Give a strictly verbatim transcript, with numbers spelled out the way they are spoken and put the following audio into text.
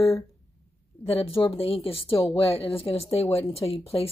That absorbed the ink is still wet, and it's gonna stay wet until you place